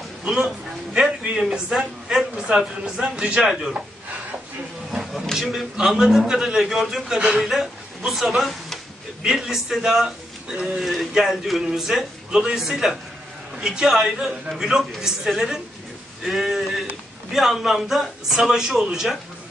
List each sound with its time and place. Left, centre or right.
1.0 s a man's voice: centre
5.2 s a man's voice: centre
5.8 s a man's voice: centre